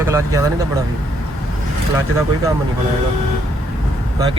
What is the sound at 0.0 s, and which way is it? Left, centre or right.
Speech, centre.